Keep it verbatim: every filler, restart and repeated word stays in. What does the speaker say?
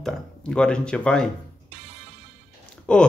Tá, agora a gente vai... Oh,